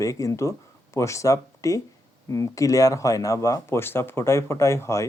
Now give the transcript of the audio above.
কিন্তু প্রস্রাবটি ক্লিয়ার হয় না বা প্রস্রাব ফোঁটায় ফোঁটায় হয়।